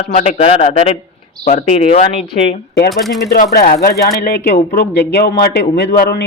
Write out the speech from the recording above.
માટે કરાર આધારિત ભરતી રહેવાની છે. ત્યાર પછી મિત્રો, આપણે આગળ જાણી લઈએ કે ઉપરોક્ત જગ્યાઓ માટે ઉમેદવારોની.